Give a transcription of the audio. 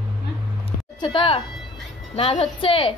হচ্ছে তা নাচ হচ্ছে।